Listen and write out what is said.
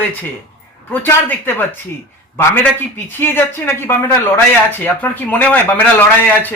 রয়েছে, প্রচার দেখতে পাচ্ছি। বামেরা কি পিছিয়ে যাচ্ছে নাকি বামেরা লড়াইয়ে আছে? আপনার কি মনে হয় বামেরা লড়াইয়ে আছে?